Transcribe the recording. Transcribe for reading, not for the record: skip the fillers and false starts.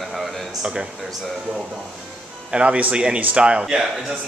How it is. Okay. There's a well done. And obviously any style. Yeah, it doesn't.